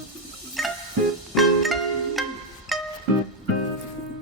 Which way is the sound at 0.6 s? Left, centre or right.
Centre.